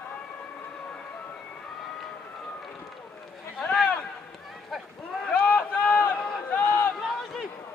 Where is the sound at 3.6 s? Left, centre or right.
Centre.